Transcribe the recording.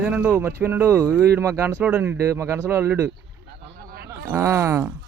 మర్చిపోయినాడు వీడు మా గంటలోడు అండి, మా గంటలో అల్లుడు.